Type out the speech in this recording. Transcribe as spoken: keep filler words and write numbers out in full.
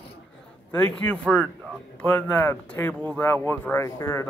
Thank you for putting that table that was right here.